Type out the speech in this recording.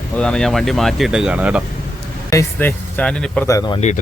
അത് കാരണം ഞാൻ വണ്ടി മാറ്റിയിട്ടേക്കാണ് കേട്ടോ. സ്റ്റാൻഡിന് ഇപ്പുറത്തായിരുന്നു വണ്ടി.